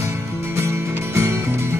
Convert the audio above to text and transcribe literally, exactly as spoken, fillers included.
(no speech)